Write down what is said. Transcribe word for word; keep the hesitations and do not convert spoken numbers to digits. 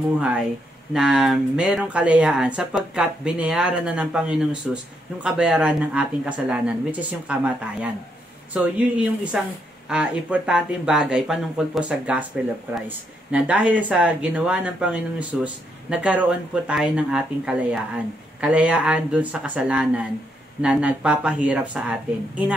Mamuhay na merong kalayaan sapagkat binayaran na ng Panginoong Hesus yung kabayaran ng ating kasalanan, which is yung kamatayan. So, yun yung isang uh, importanteng bagay panungkol po sa Gospel of Christ, na dahil sa ginawa ng Panginoong Hesus, nagkaroon po tayo ng ating kalayaan. Kalayaan dun sa kasalanan na nagpapahirap sa atin. Ina-